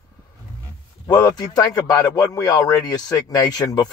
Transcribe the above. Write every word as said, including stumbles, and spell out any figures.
Well, if you think about it, wasn't we already a sick nation before?